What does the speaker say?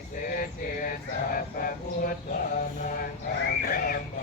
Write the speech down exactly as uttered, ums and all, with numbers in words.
เสเกสัพพพุทธานังอาคัมป